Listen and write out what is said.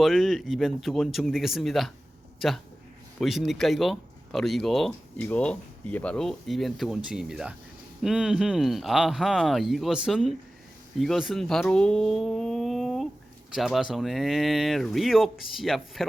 이벤트 곤충 되겠습니다. 자, 보이십니까 이거? 바로 이게 바로 이벤트 곤충입니다. 아하, 이것은 바로 자바섬의 리옥시아.